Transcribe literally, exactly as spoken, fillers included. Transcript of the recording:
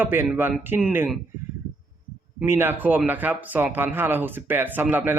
ก็เป็นวันที่ หนึ่ง มีนาคมนะครับ สองพันห้าร้อยหกสิบแปดสำหรับใน